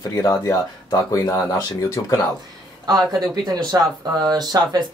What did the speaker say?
Free Radija, tako i na našem YouTube kanalu. A kada je u pitanju Šaf Fest.